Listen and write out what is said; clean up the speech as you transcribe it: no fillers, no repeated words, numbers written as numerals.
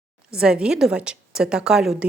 Завідувач – це така людина,